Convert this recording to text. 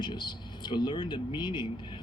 Or learn the meaning.